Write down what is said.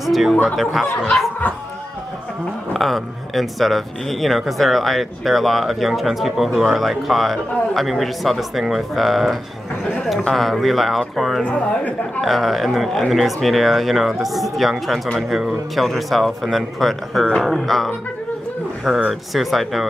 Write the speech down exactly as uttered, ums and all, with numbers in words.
Do what their passion is. Um, instead of, you know, because there are, I, there are a lot of young trans people who are like caught. I mean, we just saw this thing with uh, uh, Leelah Alcorn uh, in the in the news media. You know, this young trans woman who killed herself and then put her um, her suicide note.